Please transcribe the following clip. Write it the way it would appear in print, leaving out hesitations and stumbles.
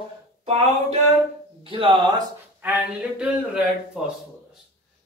Powder, glass and little red phosphorus.